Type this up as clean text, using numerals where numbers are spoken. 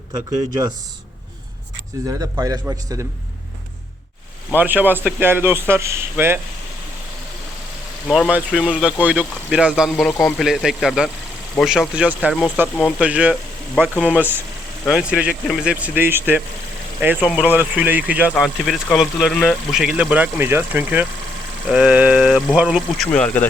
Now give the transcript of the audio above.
Takacağız. Sizlere de paylaşmak istedim. Marşa bastık değerli dostlar ve normal suyumuzu da koyduk. Birazdan bunu komple tekrardan boşaltacağız. Termostat montajı, bakımımız, ön sileceklerimiz hepsi değişti. En son buraları suyla yıkayacağız. Antifriz kalıntılarını bu şekilde bırakmayacağız. Çünkü buhar olup uçmuyor arkadaşlar.